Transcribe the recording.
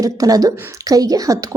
ಇರುತ್ತಲ್ಲ, ಅದು ಕೈಗೆ.